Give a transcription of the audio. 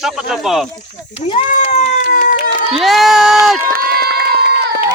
Choco choco. Yes!